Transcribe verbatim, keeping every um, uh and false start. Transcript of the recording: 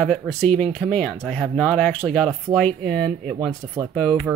Have it receiving commands. I have not actually got a flight in. It wants to flip over.